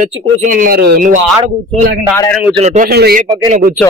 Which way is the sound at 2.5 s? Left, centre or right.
Right.